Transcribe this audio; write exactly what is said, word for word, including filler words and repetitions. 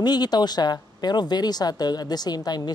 Kumikitaw siya, pero very subtle, at the same time.